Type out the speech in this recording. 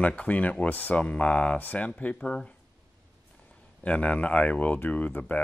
I'm going to clean it with some sandpaper, and then I will do the back.